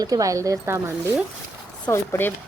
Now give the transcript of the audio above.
బయలుదేరుతామండి. So ఇప్పుడే.